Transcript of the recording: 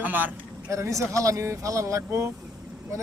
আমার। খেরে নিচে ফালান লাগবো। মানে।